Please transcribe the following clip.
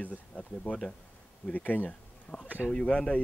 At the border with Kenya. Okay. So Uganda.